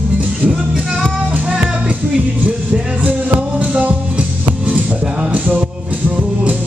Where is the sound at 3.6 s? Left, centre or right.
Right.